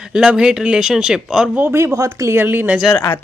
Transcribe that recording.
Love hate relationship, और वो भी बहुत क्लियरली नजर आता।